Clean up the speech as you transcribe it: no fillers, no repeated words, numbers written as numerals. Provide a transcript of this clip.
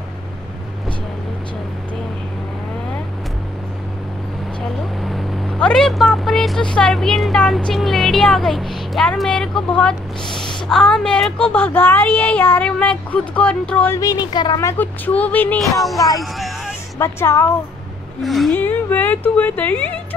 चलो चलते हैं, चलो। अरे बाप रे, तो Serbian dancing lady आ गई यार। मेरे को बहुत मेरे को भगा रही है यार। मैं खुद को कंट्रोल भी नहीं कर रहा, मैं कुछ छू भी नहीं रहा हूँ गाइस, बचाओ। मैं तुम्हें नहीं।